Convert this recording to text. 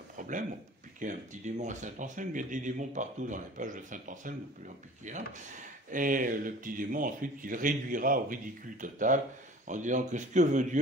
Problème, on peut piquer un petit démon à saint Anselme, il y a des démons partout dans les pages de saint Anselme, vous pouvez en piquer un. Et le petit démon ensuite qu'il réduira au ridicule total en disant que ce que veut Dieu,